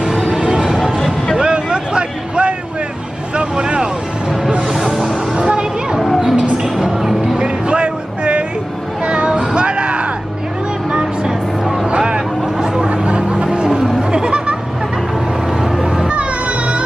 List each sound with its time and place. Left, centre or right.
0.0 s music: centre
0.4 s music: right
0.7 s music: centre
1.4 s vehicle: right
5.3 s a sound: right
6.3 s music: right
7.3 s a sound: right
9.0 s vehicle: right
10.9 s music: right
12.5 s a sound: right
13.0 s music: right
14.1 s a sound: right
15.8 s music: right